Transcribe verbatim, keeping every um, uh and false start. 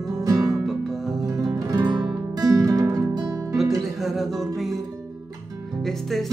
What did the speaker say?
Papá. No te dejará dormir este.